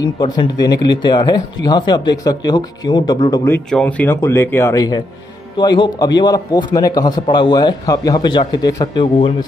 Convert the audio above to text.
3% देने के लिए तैयार है। तो यहाँ से आप देख सकते हो कि क्यों WWE John Cena को लेके आ रही है। तो I hope अब ये वाला पोस्ट मैंने कहाँ से पढ़ा हुआ है, आप यहाँ पे जाके देख सकते हो गूगल में।